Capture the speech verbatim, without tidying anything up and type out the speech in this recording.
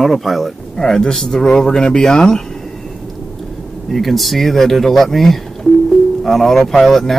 Autopilot. All right, this is the road we're gonna be on. You can see that it'll let me on autopilot now.